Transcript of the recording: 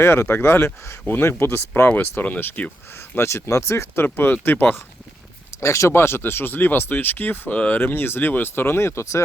І так далі, у них буде з правої сторони шків. Значить, на цих типах, якщо бачите, що зліва стоїть шків, ремні з лівої сторони, то це